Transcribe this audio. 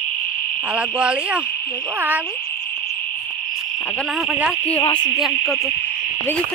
A lagoa ali, ó. Pegou água, hein? Agora nós vamos olhar aqui, ó, açudinho que eu tô bem de